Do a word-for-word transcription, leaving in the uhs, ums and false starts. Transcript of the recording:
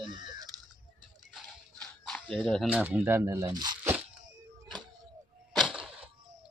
ଏଇଟା ସିନା ହୁଣ୍ଡା ନେଲାନି।